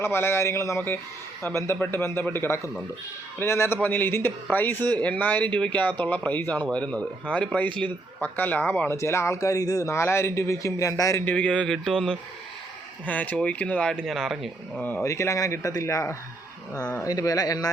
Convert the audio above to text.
പല കാര്യങ്ങളും നമുക്ക് ബന്ധപ്പെട്ട് ബന്ധപ്പെട്ട് കിടക്കുന്നുണ്ട്. പിന്നെ ഞാൻ നേരത്തെ പറഞ്ഞില്ലേ, ഇതിന്റെ പ്രൈസ് 8000 രൂപയ്ക്കകത്തുള്ള പ്രൈസാണ് വരുന്നത്. ആ ഒരു പ്രൈസിൽ ഇത് പക്കാ ലാഭമാണ്. ചില ആൾക്കാർ ഇത് 4000 രൂപയ്ക്കും 2000 രൂപയ്ക്കൊക്കെ കിട്ടുമെന്ന് ചോദിക്കുന്നതായിട്ട് ഞാൻ അറിഞ്ഞു. ഒരിക്കലും അങ്ങനെ കിട്ടത്തില്ല. ഇതിന്റെ വില.